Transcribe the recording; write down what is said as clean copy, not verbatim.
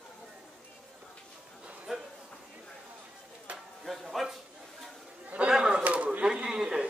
ただいまの勝負、寄り切りにて。